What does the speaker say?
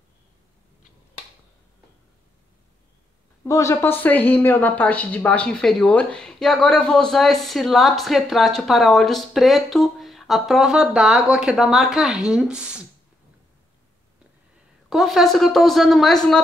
Bom, já passei rímel na parte de baixo inferior e agora eu vou usar esse lápis retrátil para olhos preto, à prova d'água, que é da marca Hintz. Confesso que eu tô usando mais o lápis